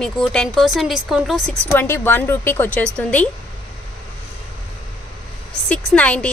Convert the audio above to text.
మీకు 10% డిస్కౌంట్లో 621 రూపీకి వచ్చేస్తుంది. 690.